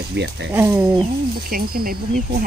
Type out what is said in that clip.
เวียกแต่ เออ บ่แข็งจังได๋บ่มีผู้